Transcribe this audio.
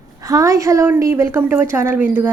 Hi hello అండి, welcome to our channel విందుగా.